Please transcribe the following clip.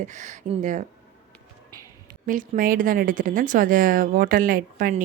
இந்த milk maid தான் எடுத்திருந்தேன். ஸோ அதை வாட்டரில் ஆட் பண்ணி.